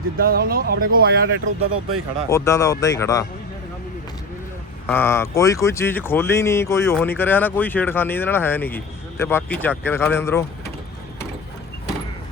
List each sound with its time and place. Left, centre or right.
0.2 s speech: right
2.3 s speech: centre
4.9 s speech: centre